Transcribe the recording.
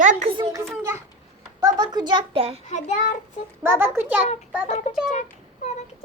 Gel kızım, kızım gel. Baba kucak de. Hadi artık. Baba kucak, baba kucak. Baba kucak.